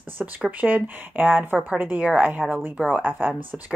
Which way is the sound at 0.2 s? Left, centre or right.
Right.